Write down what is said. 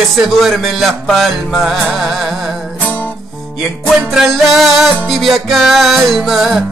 Se duermen las palmas y encuentran la tibia calma.